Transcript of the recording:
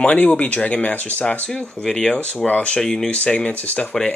Monday will be Dragon Master Sasu videos, where I'll show you new segments and stuff what I